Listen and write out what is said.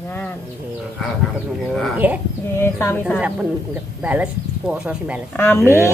Nggih. Matur nuwun nggih. Nggih, sami-sami. Sampun bales kuwasa sing bales. Amin.